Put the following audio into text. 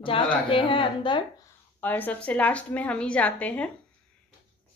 जा चुके हैं अंदर और सबसे लास्ट में हम ही जाते हैं।